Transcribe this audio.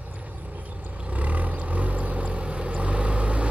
(no speech)